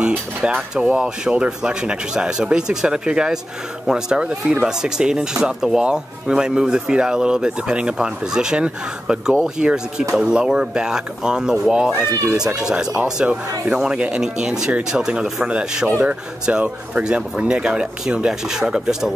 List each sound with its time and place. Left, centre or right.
0.0 s speech: centre